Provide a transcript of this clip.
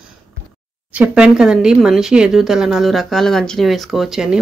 చెప్పాను కదండి, మనిషి ఎదుగుదల 4 రకాలుగా అంచనా వేసుకోవచ్చు అని.